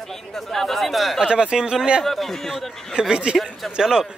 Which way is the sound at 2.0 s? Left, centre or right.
Centre.